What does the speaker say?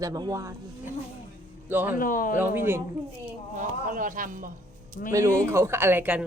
แต่เมื่อวาน รอ รอพี่หนิง เขารอทำบ่ ไม่รู้เขาอะไรกัน